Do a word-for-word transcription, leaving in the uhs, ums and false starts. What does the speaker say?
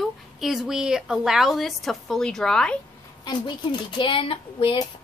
Is we allow this to fully dry, and we can begin with